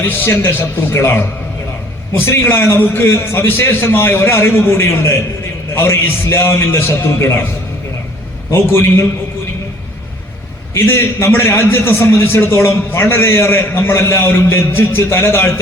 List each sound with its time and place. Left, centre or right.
0.0 s a man's voice: left
8.4 s a man's voice: left
10.8 s a man's voice: left